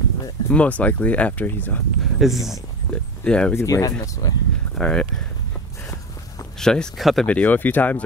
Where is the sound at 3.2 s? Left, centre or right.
Centre.